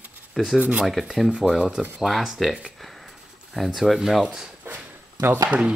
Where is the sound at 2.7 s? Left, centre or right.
Centre.